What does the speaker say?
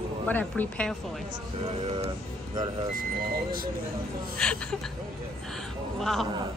But I prepare for it. Yeah, gotta have some long sleeves. Wow.